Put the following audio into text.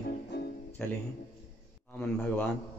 चले हैं वामन भगवान।